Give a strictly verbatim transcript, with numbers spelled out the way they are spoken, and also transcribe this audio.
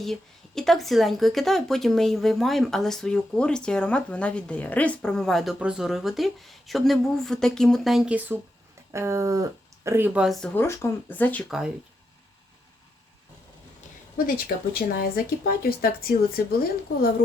І так ціленькою кидаю, потім ми її виймаємо, але свою користь і аромат вона віддає. Рис промиваю до прозорої води, щоб не був такий мутненький суп. Е, риба з горошком зачекають. Водичка починає закипати, ось так цілу цибулинку, лаврову.